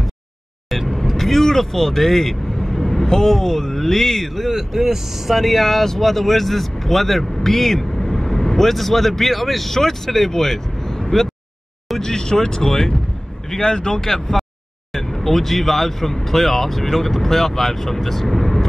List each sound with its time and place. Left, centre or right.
0.7 s speech: centre
4.5 s speech: centre
5.3 s speech: centre
12.0 s speech: centre
13.9 s speech: centre